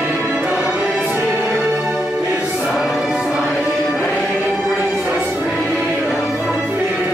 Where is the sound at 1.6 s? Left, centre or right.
Right.